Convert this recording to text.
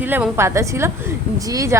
এবং পাতা ছিল, যে যা।